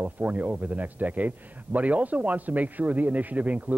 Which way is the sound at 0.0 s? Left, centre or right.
Right.